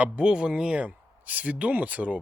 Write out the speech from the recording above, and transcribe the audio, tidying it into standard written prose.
Або вони свідомо це роблять.